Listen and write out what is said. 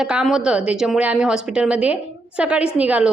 काम होतं, त्याच्यामुळे आम्ही हॉस्पिटलमध्ये सकाळीच निघालो.